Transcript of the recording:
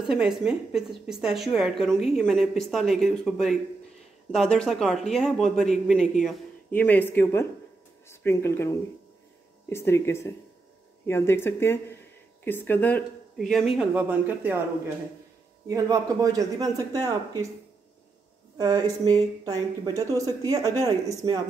से मैं इसमें पिस्ताशियो ऐड करूँगी। ये मैंने पिस्ता लेके उसको बारीक दादर सा काट लिया है, बहुत बारीक भी नहीं किया। ये मैं इसके ऊपर स्प्रिंकल करूँगी इस तरीके से। ये आप देख सकते हैं किस कदर यमी हलवा बनकर तैयार हो गया है। ये हलवा आपका बहुत जल्दी बन सकता है, आपकी इसमें टाइम की बचत हो सकती है अगर इसमें आप।